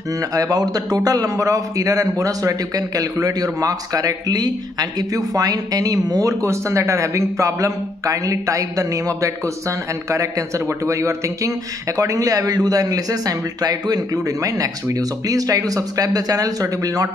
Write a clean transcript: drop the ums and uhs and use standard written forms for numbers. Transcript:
about the total number of error and bonus so that you can calculate your marks correctly. And if you find any more question that are having problem, kindly type the name of that question and correct answer, whatever you are thinking. Accordingly, I will do the analysis and will try to include in my next video. So please try to subscribe the channel so that you will not